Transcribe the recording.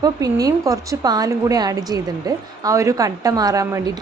അപ്പോൾ പിന്നെയും കുറച്ച് പാലും കൂടി ആഡ് ചെയ്തിട്ടുണ്ട്, ആ ഒരു കട്ട മാറാൻ വേണ്ടിയിട്ട്.